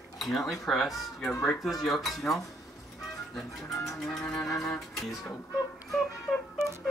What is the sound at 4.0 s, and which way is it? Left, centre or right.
Speech, centre.